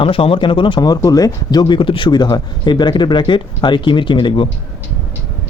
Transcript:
আমরা সমহর কেন করলাম? সমহর করলে যোগ বিয়োগ করতে একটু সুবিধা হয়। এই ব্র্যাকেটের ব্র্যাকেট আর এই কিমির কিমি লিখবো।